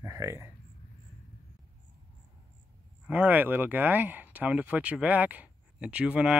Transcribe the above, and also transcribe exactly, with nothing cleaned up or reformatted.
All right. All right, little guy, time to put you back. The juvenile.